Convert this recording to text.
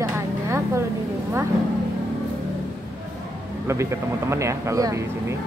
Perbedaannya kalau di rumah lebih ketemu temen ya kalau di sini.